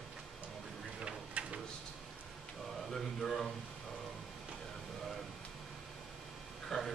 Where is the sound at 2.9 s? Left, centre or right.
Centre.